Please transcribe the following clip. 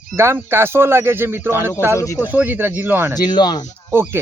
ગામ કાસો લાગે છે મિત્રો, અને તાલુકો તાલુકો સોજિત્રા, જિલ્લો આણંદ. જિલ્લો આણંદ. ઓકે.